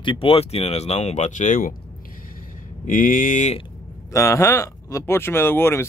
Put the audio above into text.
Ти по-евтина, не знам, обаче его. И аха, започваме да говорим.